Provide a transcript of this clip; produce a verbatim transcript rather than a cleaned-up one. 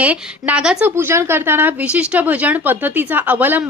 नागाचं पूजन करताना विशिष्ट भजन पद्धतीचा अवलंब.